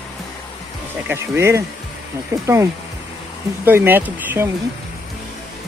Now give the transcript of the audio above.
Essa é a cachoeira. Aqui eu estou uns 2 metros de chão aqui.